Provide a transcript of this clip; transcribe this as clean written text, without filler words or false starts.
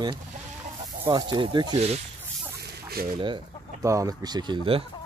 Bahçeye döküyoruz. Böyle dağınık bir şekilde.